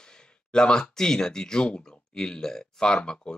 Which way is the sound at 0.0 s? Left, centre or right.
Centre.